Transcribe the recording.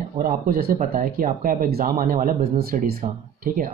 और आपको जैसे पता है कि आपका अब एग्ज़ाम आने वाला है बिजनेस स्टडीज़ का, ठीक है।